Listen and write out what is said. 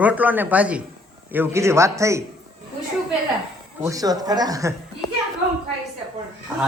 રોટલો ને ભાજી એવું કીધી, વાત થઈ. પૂછ્યું પેલા. પૂછો તો ખરા. ઈ ક્યાં ઘઉં ખાય છે પણ? હા.